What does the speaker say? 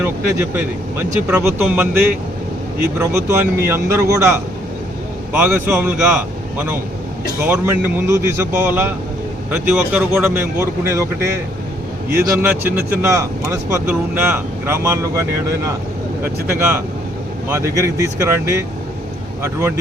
ఒకటే చెప్పేది, మంచి ప్రభుత్వం మంది. ఈ ప్రభుత్వాన్ని మీ అందరూ కూడా భాగస్వాములుగా మనం గవర్నమెంట్ని ముందుకు తీసుకుపోవాలా. ప్రతి ఒక్కరు కూడా మేము కోరుకునేది ఒకటే, ఏదన్నా చిన్న చిన్న మనస్పర్ధలు ఉన్నా గ్రామాల్లో కానీ ఏదైనా ఖచ్చితంగా మా దగ్గరికి తీసుకురండి. అటువంటి.